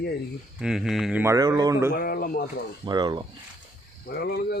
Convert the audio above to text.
ഈ മഴയുള്ളതുകൊണ്ട്. മഴവെള്ളം മാത്രമാണ്. മഴവെള്ളം. മഴവെള്ളം.